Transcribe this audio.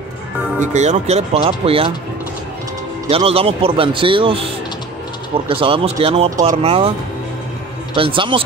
Y que ya no quiere pagar, pues ya. Ya nos damos por vencidos, porque sabemos que ya no va a pagar nada. Pensamos.